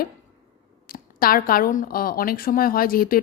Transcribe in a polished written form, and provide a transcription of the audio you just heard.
তার কারণ অনেক সময় হয় যেহেতু।